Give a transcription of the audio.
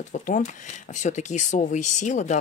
Вот он все-таки и сова, и сила, да.